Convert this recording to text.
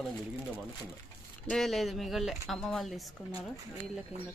మిగిలిందేమో అనుకున్నా. లేదు లేదు, మిగలే. అమ్మ వాళ్ళు తీసుకున్నారు. వీళ్ళకి ఇంకా.